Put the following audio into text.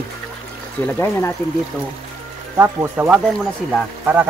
So ilagay na natin dito. Tapos tawagan mo na sila para.